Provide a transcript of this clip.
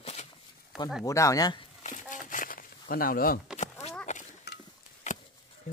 Con hổ bố đào nhá. Con đào được không?